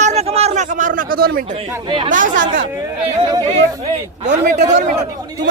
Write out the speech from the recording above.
मारू नका, मारू नका, मारू नका. 2 मिनिटं, नाव सांगा. 2 मिनिटं, 2 मिनिटं.